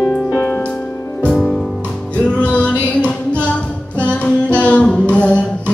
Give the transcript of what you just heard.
You're running up and down that.